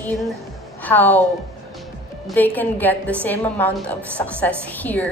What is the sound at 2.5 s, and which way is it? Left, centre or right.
A woman's voice, centre.